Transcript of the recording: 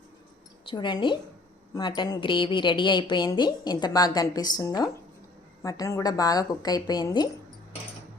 చూడండి, mutton gravy ready అయిపోయింది. ఎంత బాగా కనిపిస్తుందో. మటన్ కూడా బాగా కుక్ అయిపోయింది.